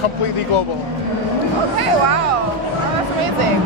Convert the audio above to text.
Completely global. Okay, wow. Oh, that's amazing.